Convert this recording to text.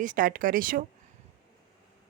Start કરીશું.